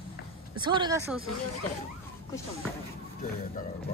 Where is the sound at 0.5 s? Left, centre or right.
Centre.